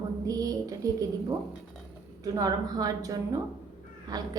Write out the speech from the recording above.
দিয়ে এটা ঢেকে দিব একটু নরম হওয়ার জন্য। হালকা।